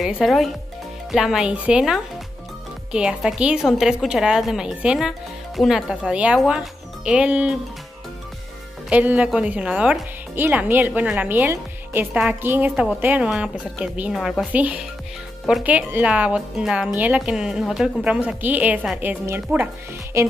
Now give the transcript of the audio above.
Realizar hoy. La maicena, que hasta aquí son 3 cucharadas de maicena, una taza de agua, el acondicionador y la miel. Bueno, la miel está aquí en esta botella, no van a pensar que es vino o algo así, porque la miel la que nosotros compramos aquí es miel pura.